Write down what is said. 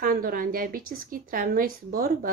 Қанд доранд, диабетический травяной сбор.